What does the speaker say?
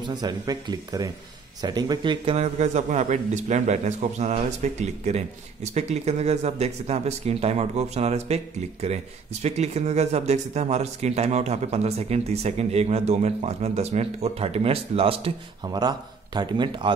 Setting पे click करें। Setting पे क्लिक करने के बाद आपको यहाँ पे display and brightness का ऑप्शन आ रहा है, इस पर क्लिक करें। इस पर क्लिक करने के बाद आप देख सकते हैं यहाँ पे screen time out का ऑप्शन आ रहा है, इस पर क्लिक करें। इस पर क्लिक करने के बाद आप देख सकते हैं हमारा screen time out यहाँ पे 15 second, 30 second, 1 minute, 2 minute, 5 minute, 10 minute और 30 मिनट्स, लास्ट हमारा 30 मिनट।